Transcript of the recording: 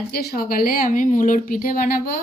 আজকে সকালে আমি মূলোর পিঠে বানাবো।